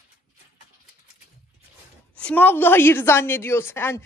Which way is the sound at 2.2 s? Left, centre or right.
Centre.